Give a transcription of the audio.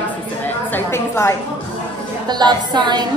Of it. So things like the love sign.